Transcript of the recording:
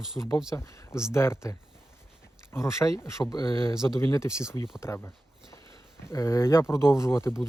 Службовця здерти грошей, щоб задовольнити всі свої потреби. Я продовжувати буду.